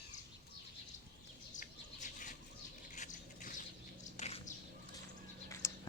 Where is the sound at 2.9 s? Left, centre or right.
Left.